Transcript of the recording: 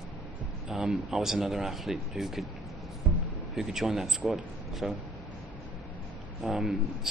I was another athlete who could join that squad. So.